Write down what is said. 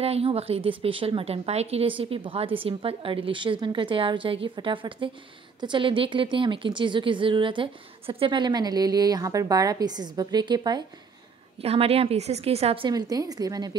आई हूँ Bakrid special mutton पाए की रेसिपी। बहुत ही सिंपल और डिलीशियस बनकर तैयार हो जाएगी फटाफट से। तो चलिए देख लेते हैं हमें किन चीज़ों की ज़रूरत है। सबसे पहले मैंने ले लिए यहाँ पर 12 पीसेस बकरे के पाए। ये हमारे यहाँ पीसेस के हिसाब से मिलते हैं, इसलिए मैंने।